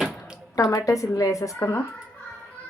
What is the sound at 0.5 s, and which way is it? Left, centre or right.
A woman's voice, left.